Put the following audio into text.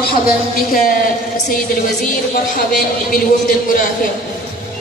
مرحبا بك سيد الوزير، مرحبا بالوفد المرافق.